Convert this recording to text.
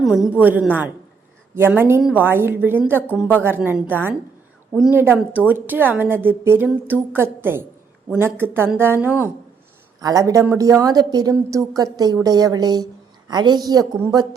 முன்பு ஒரு நாள் யமனின் வாயில் விழுந்த கும்பகர்ணன் தான் உன்னிடம் தோற்று அவனது பெரும் தூக்கத்தை உனக்கு தந்தானோ? அளவிட முடியாத பெரும் தூக்கத்தை உடையவளே, அழகிய கும்பத்தை.